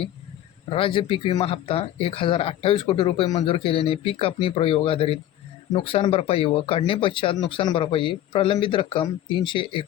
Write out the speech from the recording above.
राज्य पीक विमा हप्ता 1028 कोटी रुपये मंजूर केल्याने पीक कापणी प्रयोग आधारित नुकसान भरपाई व काढणीपश्चात नुकसान भरपाई प्रलंबित रक्कम 300.